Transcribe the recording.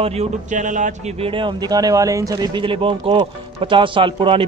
और YouTube channel. आज की वीडियो हम दिखाने वाले हैं इन सभी बिजली बम को 50 साल पुरानी।